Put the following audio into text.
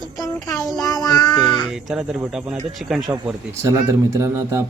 Chicken खायला. Okay, चला तर भेटू आपण आता चिकन शॉपवरती. चला तर मित्रांनो, आता.